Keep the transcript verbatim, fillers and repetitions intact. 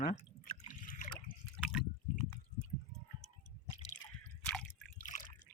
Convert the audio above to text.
না।